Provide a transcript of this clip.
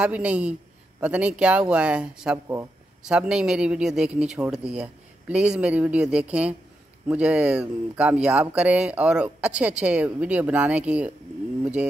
भी नहीं, पता नहीं क्या हुआ है सबको, सब ने ही मेरी वीडियो देखनी छोड़ दी है। प्लीज़ मेरी वीडियो देखें, मुझे कामयाब करें और अच्छे अच्छे वीडियो बनाने की मुझे।